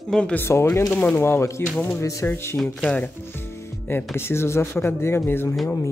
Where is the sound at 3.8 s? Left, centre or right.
Left.